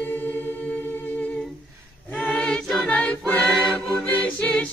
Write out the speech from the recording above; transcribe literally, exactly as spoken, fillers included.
Echo naifwe mumishishi.